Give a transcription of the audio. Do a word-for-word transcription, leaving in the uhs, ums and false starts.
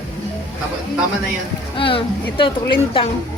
Tama, tama na yan. Ah, ito, kulintang.